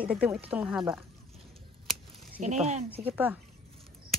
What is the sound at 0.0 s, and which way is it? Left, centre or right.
Speech, centre.